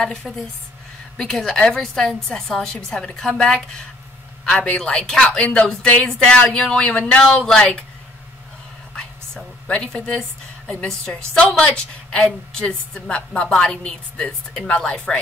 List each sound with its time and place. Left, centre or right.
0.0 s a woman's voice: centre
6.3 s a woman's voice: centre
8.9 s a sound: centre
11.1 s a woman's voice: centre